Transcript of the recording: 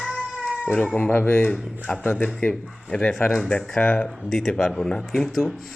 ওইরকমভাবে আপনাদেরকে রেফারেন্স ব্যাখ্যা দিতে পারবো না, কিন্তু।